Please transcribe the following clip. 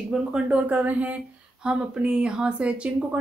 Cheekbone को contour कर रहे हैं, हम अपनी यहाँ से चिन को।